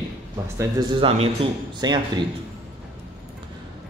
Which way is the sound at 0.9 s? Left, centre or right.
Right.